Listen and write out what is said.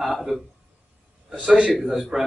Associated with those